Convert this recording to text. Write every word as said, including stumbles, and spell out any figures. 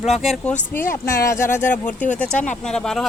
ব্লকের course fee আপনারা যারা যারা ভর্তি হতে চান আপনারা বারো।